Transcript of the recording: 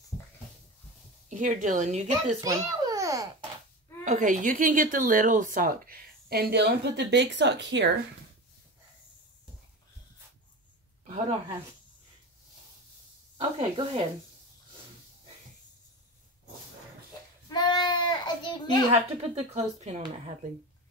Here, Dylan, you get this one. Okay, you can get the little sock. And Dylan, put the big sock here. Hold on, Hadley. Okay, go ahead. Mama, I do You have to put the clothespin on it, Hadley.